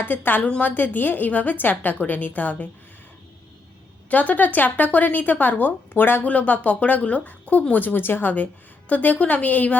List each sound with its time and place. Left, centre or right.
0.0 s speech: left
4.1 s speech: left
6.2 s speech: left